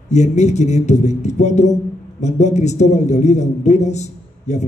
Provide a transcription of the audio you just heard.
Y en 1524 mandó a Cristóbal de Olid a Honduras y a